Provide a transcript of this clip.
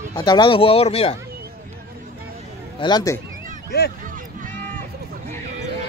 Está hablando el jugador, mira. Adelante. ¿Qué?